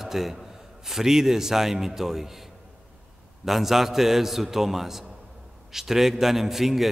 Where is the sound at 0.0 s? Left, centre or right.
Centre.